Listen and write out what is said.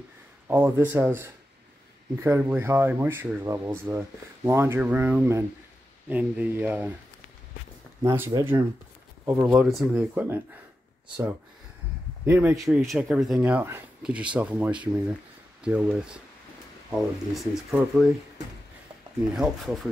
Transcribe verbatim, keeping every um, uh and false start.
All of this has incredibly high moisture levels. The laundry room and, and the uh, master bedroom overloaded some of the equipment. So you need to make sure you check everything out. Get yourself a moisture meter. Deal with all of these things appropriately. If you need help, feel free.